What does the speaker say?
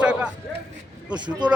টাকা। তো সুতরাং।